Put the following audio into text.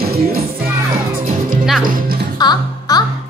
Nào.